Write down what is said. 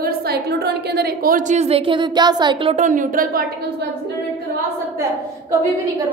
अगर साइक्लोट्रॉन के अंदर एक और चीज देखें तो क्या cyclotron neutral particles को एक्सेलरेट करवा सकता है? कभी भी नहीं करवा।